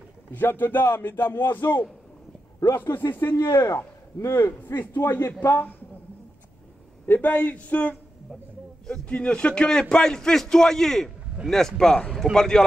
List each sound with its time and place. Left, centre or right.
0.3 s a man's voice: left
3.4 s a man's voice: left
7.1 s a man's voice: left
9.1 s a man's voice: centre